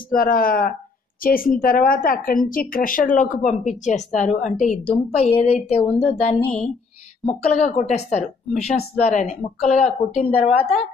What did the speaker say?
ద్వారా చేసిన తర్వాత అక్కడి నుంచి క్రషర్లోకి పంపించేస్తారు. అంటే ఈ దుంప ఏదైతే ఉందో దాన్ని ముక్కలుగా కొట్టేస్తారు మిషన్స్ ద్వారానే. ముక్కలుగా కొట్టిన తర్వాత.